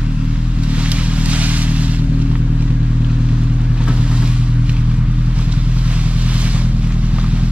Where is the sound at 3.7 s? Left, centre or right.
Right.